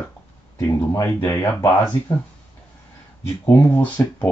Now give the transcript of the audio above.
Tendo uma ideia básica de como você